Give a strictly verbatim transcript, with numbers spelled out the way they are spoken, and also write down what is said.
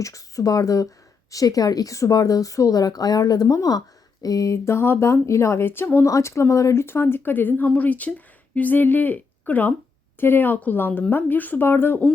Su bardağı şeker, iki su bardağı su olarak ayarladım ama e, daha ben ilave edeceğim. Onu açıklamalara lütfen dikkat edin. Hamuru için yüz elli gram tereyağı kullandım ben. bir su bardağı un.